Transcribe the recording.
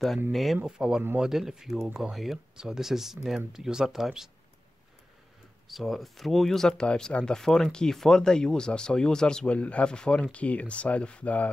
The name of our model, if you go here, so this is named UserTypes. So through user types and the foreign key for the user, so users will have a foreign key inside of the